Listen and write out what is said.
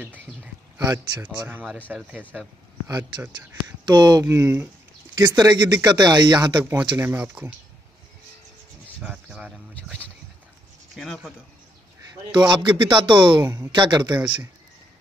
अच्छा। और हमारे सर थे सब। अच्छा, तो किस तरह की दिक्कतें आई यहाँ तक पहुँचने में आपको? इस बात के बारे में मुझे कुछ नहीं पता। कहना पता। तो आपके पिता तो क्या करते हैं वैसे?